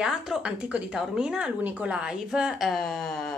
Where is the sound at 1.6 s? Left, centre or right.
Right.